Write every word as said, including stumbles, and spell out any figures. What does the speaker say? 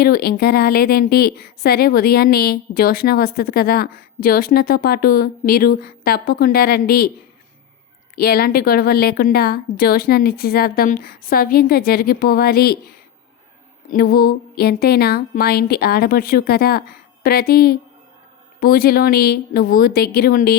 మీరు ఇంకా రాలేదేంటి? సరే, ఉదయాన్నే జ్యోత్స్న వస్తుంది కదా, జ్యోత్స్నతో పాటు మీరు తప్పకుండా రండి. ఎలాంటి గొడవలు లేకుండా జ్యోత్స్న నిశ్చితార్థం సవ్యంగా జరిగిపోవాలి. నువ్వు ఎంతైనా మా ఇంటి ఆడపడుచు కదా, ప్రతి పూజలోని నువ్వు దగ్గర ఉండి.